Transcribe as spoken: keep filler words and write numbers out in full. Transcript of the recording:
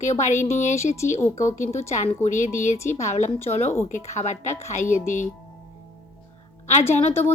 বাড়ি নিয়ে এসেছি, ওকেও কিন্তু চান করিয়ে দিয়েছি। ভাবলাম চলো ওকে খাবারটা খাইয়ে দিই। আর জানো তো।